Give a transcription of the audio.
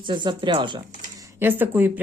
Це за пряжа? Я з такої